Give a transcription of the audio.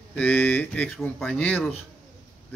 Excompañeros.